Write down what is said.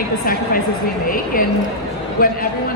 The sacrifices we make, and when everyone